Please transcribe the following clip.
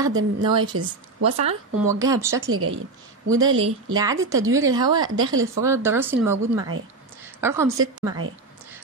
استخدم نوافذ واسعة وموجهة بشكل جيد، وده ليه؟ لإعادة تدوير الهواء داخل الفراغ الدراسي الموجود معايا. رقم 6 معايا.